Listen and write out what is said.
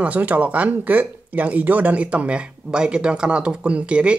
Langsung colokan ke yang hijau dan hitam ya. Baik itu yang kanan ataupun kiri.